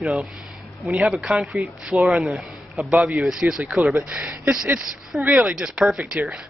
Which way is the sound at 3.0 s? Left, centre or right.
Centre.